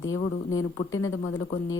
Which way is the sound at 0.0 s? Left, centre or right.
Left.